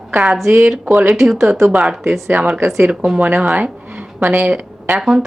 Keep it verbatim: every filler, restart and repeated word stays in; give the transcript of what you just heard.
কাজের কোয়ালিটিও তত বাড়তেছে, আমার কাছে এরকম মনে হয়। মানে এখন।